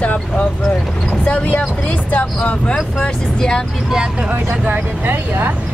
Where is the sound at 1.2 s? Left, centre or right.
Left.